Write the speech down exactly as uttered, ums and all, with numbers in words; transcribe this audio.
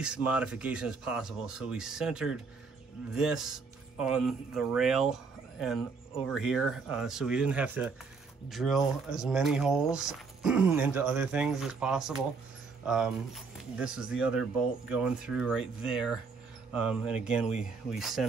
Modification as possible. So we centered this on the rail and over here, uh, so we didn't have to drill as many holes into other things as possible. Um, this is the other bolt going through right there. Um, and again, we, we centered.